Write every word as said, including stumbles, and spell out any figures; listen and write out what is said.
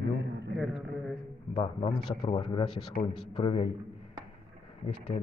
Era al revés. Va, vamos a probar. Gracias, jóvenes. Pruebe ahí. Este.